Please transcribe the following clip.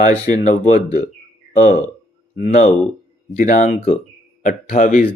690 अ 9 दिनांक 28.